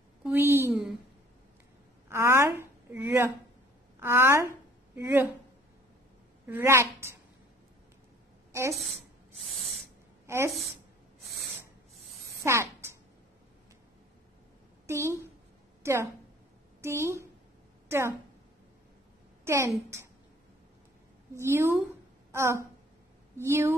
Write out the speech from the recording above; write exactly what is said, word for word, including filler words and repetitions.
Queen. R R R R rat. S S S S sat. T T T T tent. U A U.